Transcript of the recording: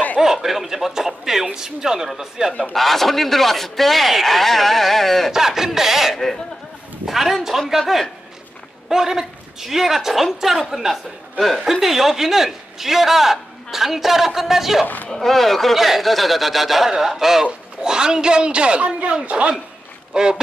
그리고 이제 뭐 접대용 침전으로도 쓰였던 아, 손님들 왔을 때? 예, 그렇죠. 자, 근데 다른 전각은 뭐 이러면 뒤에가 전자로 끝났어요. 예. 근데 여기는 뒤에가 당자로 끝나지요. 그렇게. 예. 자. 환경전. 환경전.